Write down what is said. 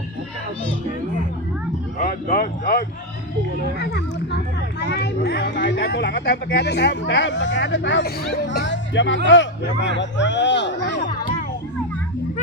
เดินเดินเดิน ถ้าสมมติเรากลับมาได้ ไหนแต้มตัวหลังก็แต้มสแกนได้แต้มแต้มสแกนได้แต้ม อย่ามาเตอร์ เยี่ยมมากวัตเตอร์ ได้